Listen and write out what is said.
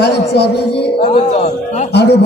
Chaudhary ji.